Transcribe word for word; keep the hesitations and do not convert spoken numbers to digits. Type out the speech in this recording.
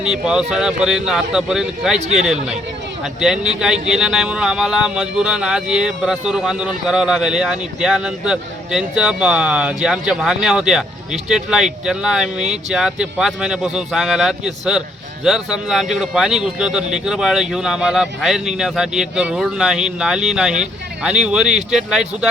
त्यांनी पावसाळ्यापर्यंत आत्तापर्यंत काहीच केलेलं नाही आणि त्यांनी काही केलं नाही म्हणून आम्हाला मजबुरन आज हे रास्ता रोको आंदोलन करावं लागले. आणि त्यानंतर त्यांच्या अ, जे आमच्या मागण्या होत्या स्ट्रीट लाईट, त्यांना आम्ही चार ते पाच महिन्यापासून सांगायला की सर, जर समजा आमच्याकडं पाणी घुसलं तर लेकरं बाळं घेऊन आम्हाला बाहेर निघण्यासाठी एक तर रोड नाही, नाली नाही आणि वरी स्ट्रीट लाईटसुद्धा.